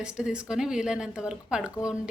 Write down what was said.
Rest తీసుకొని వీలైనంత వరకు పడుకోండి.